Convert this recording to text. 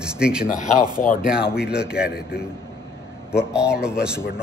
Distinction of how far down we look at it, dude. But all of us were